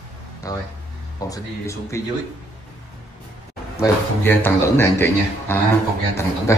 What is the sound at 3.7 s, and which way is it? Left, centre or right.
A man's voice, centre.